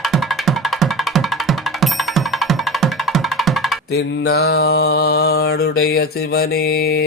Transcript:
தென்னாடுடைய சிவனே.